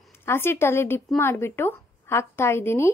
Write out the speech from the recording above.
ಹಸಿಟ್ಟಲ್ಲಿ drip ಮಾಡಿಬಿಟ್ಟು ಹಾಕ್ತಾ ಇದ್ದೀನಿ.